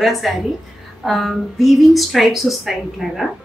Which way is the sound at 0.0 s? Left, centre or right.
Centre.